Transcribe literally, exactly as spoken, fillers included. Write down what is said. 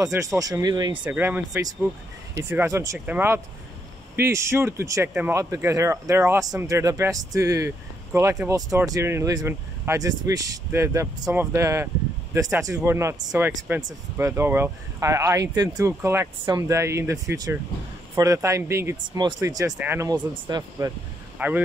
As their social media, Instagram and Facebook. If you guys want to check them out, be sure to check them out because they're, they're awesome. They're the best uh, collectible stores here in Lisbon. I just wish that the, some of the, the statues were not so expensive, but oh well. I, I intend to collect someday in the future. For the time being, it's mostly just animals and stuff, but I really